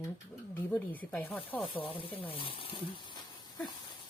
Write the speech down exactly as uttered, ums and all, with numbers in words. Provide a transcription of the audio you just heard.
ดีบ่ดีสิไปฮอดท่อสอมันนี้จังหน่อยนี่